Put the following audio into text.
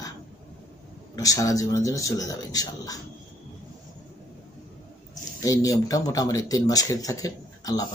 ওটা সারা জীবনের জন্য চলে যাবে ইনশাআল্লাহ। এই নিয়মটা মোটামুটি 3 মাস খেতে থাকেন, আল্লাহ।